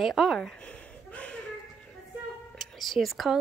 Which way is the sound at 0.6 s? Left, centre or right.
Centre.